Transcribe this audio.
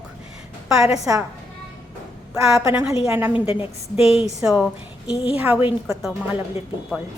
Para sa pananghalian namin the next day. So, iihawin ko to, mga lovely people.